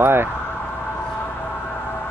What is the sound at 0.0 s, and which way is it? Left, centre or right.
Speech, right.